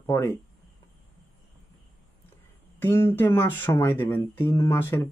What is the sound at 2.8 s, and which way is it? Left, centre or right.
Speech, centre.